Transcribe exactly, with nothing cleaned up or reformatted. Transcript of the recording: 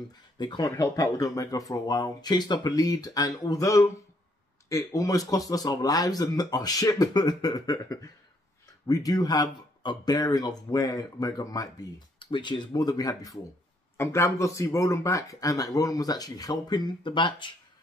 They can't help out with Omega for a while. Chased up a lead, and although it almost cost us our lives and our ship, we do have a bearing of where Omega might be, which is more than we had before. I'm glad we got to see Roland back, and that Roland was actually helping the batch.